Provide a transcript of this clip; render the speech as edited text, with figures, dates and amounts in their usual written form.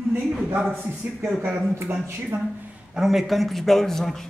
Nem ligava de Cici, porque era o cara muito da antiga, né? Era um mecânico de Belo Horizonte.